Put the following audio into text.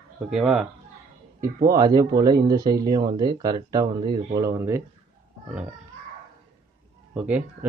ஓகேவா? இப்போது அதே போல் இந்த சைட்லேயும் வந்து கரெக்டாக வந்து இது போல் வந்து பண்ணுங்க. ஓகே.